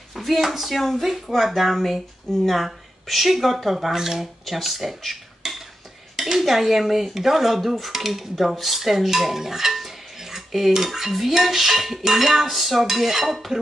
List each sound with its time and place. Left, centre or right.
0.1 s speech: centre
5.4 s cutlery: centre
6.1 s dishes: centre